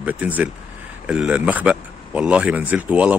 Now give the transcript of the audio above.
تنزل المخبأ، والله ما نزلت ولا.